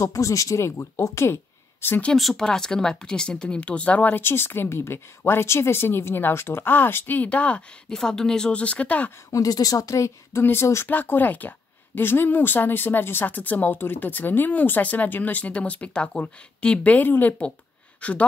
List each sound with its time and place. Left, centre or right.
0.0 s speech: left
2.1 s speech: centre; by 4.1 s left
4.1 s speech: left
7.2 s speech: left
7.9 s speech: centre; by 9.1 s left
9.3 s speech: left
10.4 s speech: left
10.9 s speech: left
18.0 s speech: left